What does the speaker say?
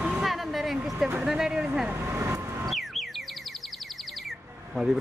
ഈ സാധനം എന്തായാലും എനിക്ക് ഇഷ്ടപ്പെട്ടു, നല്ല അടിപൊളി സാധനം. മതി.